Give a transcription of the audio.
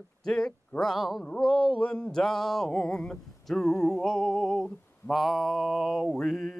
Arctic ground, rolling down to old Maui.